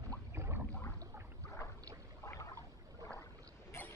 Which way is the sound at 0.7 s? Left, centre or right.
Left.